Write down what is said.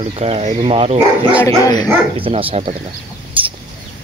लड़का है, बीमार हो गया, इसलिए इतना सा पतला।